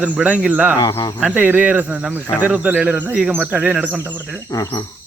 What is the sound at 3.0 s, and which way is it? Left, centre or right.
Cricket, right.